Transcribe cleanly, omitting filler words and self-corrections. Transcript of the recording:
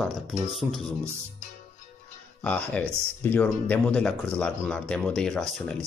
Bulunsun tuzumuz. Ah evet, biliyorum demode lakırdılar bunlar, demode irrasyonalizm.